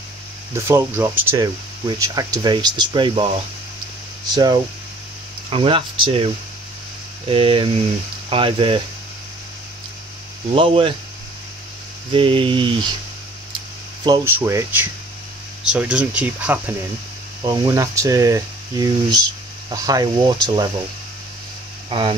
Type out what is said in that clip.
The float drops too, which activates the Spraybar. So I'm going to have to either lower the float switch so it doesn't keep happening, or I'm going to have to use a higher water level and